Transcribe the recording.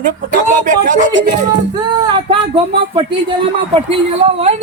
પટાવવા બેઠા છો તમે. પટી ગયેલો છે. આખા ગામમાં પટી ગયેલામાં પટી ગયેલો હોય.